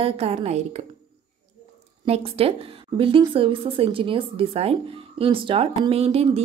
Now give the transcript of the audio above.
കാരനായിരിക്കും. Next, building services engineers design, install and maintain the